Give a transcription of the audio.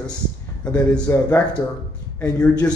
that is a vector, and you're just